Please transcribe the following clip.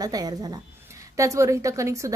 तयार झाला. त्याचबरोबर इथं कणिकसुद्धा.